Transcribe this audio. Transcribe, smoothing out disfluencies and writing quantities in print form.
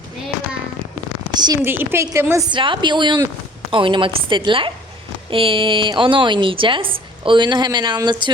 Merhaba. Şimdi İpek'le Mısra bir oyun oynamak istediler. Onu oynayacağız. Oyunu hemen anlatıyorum.